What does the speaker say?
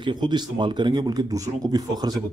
खुद इस्तेमाल करेंगे बल्कि दूसरों को भी फ़ख्र से।